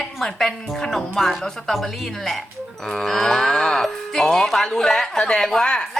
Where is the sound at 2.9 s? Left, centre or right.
Centre.